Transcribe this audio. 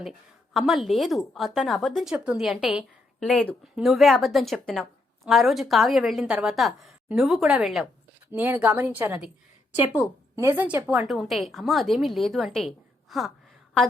అమ్మ లేదు, తను అబద్ధం చెప్తుంది అంటే, లేదు నువ్వే అబద్ధం చెప్తున్నావు. ఆ రోజు కావ్య వెళ్ళిన తర్వాత నువ్వు కూడా వెళ్ళావు, నేను గమనించాను అది. చెప్పు, నిజం చెప్పు అంటూ ఉంటే, అమ్మ అదేమీ లేదు అంటే, హా.